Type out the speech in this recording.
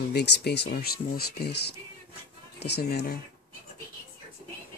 Big space or small space, doesn't matter.